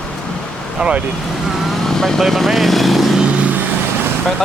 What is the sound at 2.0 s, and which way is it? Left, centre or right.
Speech, centre.